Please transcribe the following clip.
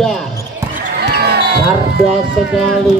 Cerdas sekali.